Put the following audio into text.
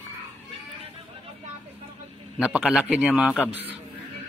Napakalaki niya mga Cubs.